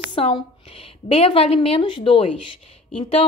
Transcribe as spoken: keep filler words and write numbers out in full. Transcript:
B vale menos dois. Então,